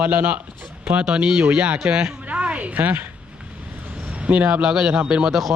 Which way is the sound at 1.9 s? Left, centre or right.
Centre.